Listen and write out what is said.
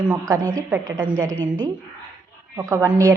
మొక్క అనేది పెట్టడం జరిగింది. ఒక 1 ఇయర్.